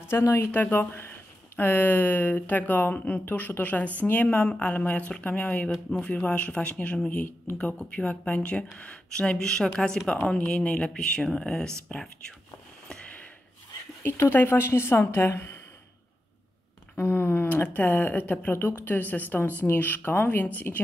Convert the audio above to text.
No i tego tuszu do rzęs nie mam, ale moja córka miała i mówiła, że właśnie, żebym jej go kupiła, jak będzie przy najbliższej okazji, bo on jej najlepiej się sprawdził. I tutaj właśnie są te produkty ze tą zniżką, więc idziemy.